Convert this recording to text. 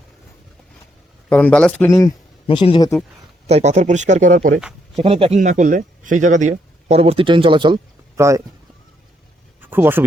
কারণ ballast cleaning machine যেহেতু, তাই পাথর পরিষ্কার করার পরে সেখানে প্যাকিং না করলে সেই জায়গা দিয়ে পরবর্তী ট্রেন চলাচল প্রায় খুব অসুবিধা।